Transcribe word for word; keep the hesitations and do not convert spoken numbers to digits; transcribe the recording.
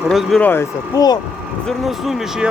Розбирається. По зерносуміші я.